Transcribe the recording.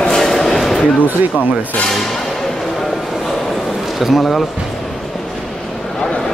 ये दूसरी कांग्रेस चल रही है। चश्मा लगा लो।